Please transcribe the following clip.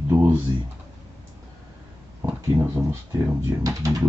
12. Bom, aqui nós vamos ter um diâmetro de